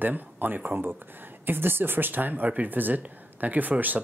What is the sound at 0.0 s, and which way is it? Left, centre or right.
Speech, right.